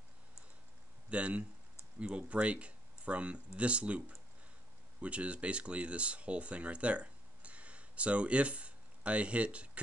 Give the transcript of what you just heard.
Then we will break from this loop, which is basically this whole thing right there. So if I hit